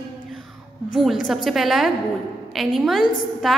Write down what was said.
वूल, सबसे पहला है wool. Animals.